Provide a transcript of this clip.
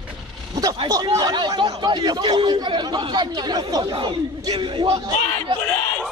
What the fuck? Don't. Give me what?